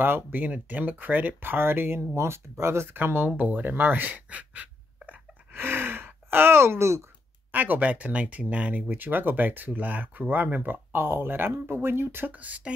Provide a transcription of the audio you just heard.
About being a Democratic Party and wants the brothers to come on board. Am I right? Oh, Luke, I go back to 1990 with you. I go back to Live Crew. I remember all that. I remember when you took a stand.